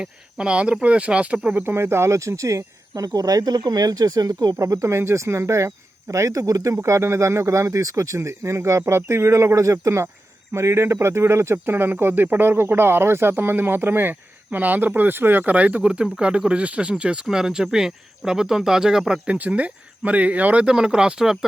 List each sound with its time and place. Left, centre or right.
0.0 s speech: centre
1.5 s speech: right
4.5 s speech: right
6.8 s speech: right; by 21.3 s centre